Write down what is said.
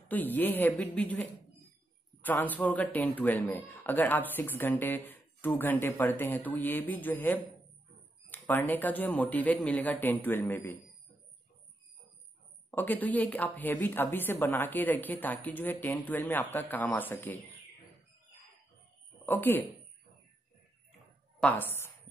तो ये हैबिट भी जो है ट्रांसफर होगा 10-12 में। अगर आप 6 घंटे 2 घंटे पढ़ते हैं तो ये भी जो है पढ़ने का जो है मोटिवेट मिलेगा 10-12 में भी। ओके, तो ये एक आप हैबिट अभी से बना के रखिए ताकि जो है 10-12 में आपका काम आ सके। ओके, पास।